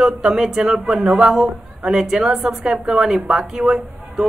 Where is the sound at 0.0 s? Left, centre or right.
Centre.